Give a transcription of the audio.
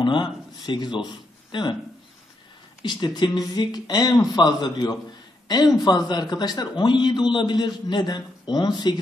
10'a 8 olsun. Değil mi? İşte temizlik en fazla diyor. En fazla arkadaşlar 17 olabilir. Neden? 18.